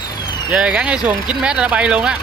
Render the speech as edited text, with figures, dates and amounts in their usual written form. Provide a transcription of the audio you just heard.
Về gắn cái xuồng 9 m đã bay luôn á.